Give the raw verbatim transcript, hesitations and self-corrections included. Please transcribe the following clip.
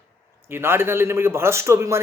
ಈ ನಾಡಿನಲ್ಲಿ ನಿಮಗೆ ಬಹಳಷ್ಟು ಅಭಿಮಾನಿ.